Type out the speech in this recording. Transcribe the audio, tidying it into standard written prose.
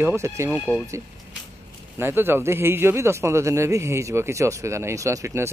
ହେବ, ସେଥିପାଇଁ ମୁଁ କହୁଛି। ନାଇଁ ତ ଜଲ୍ଦି ହେଇଯିବ ବି, 10-15 ଦିନରେ ବି ହେଇଯିବ, କିଛି ଅସୁବିଧା ନାହିଁ। Insurance, fitness.